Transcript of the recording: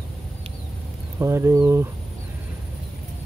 Waduh.